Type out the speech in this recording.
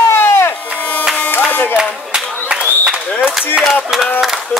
Άντε. Έτσι απλά.